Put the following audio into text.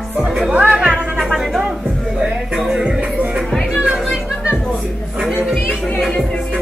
Oh, parang na pala. I know, I'm like, what the?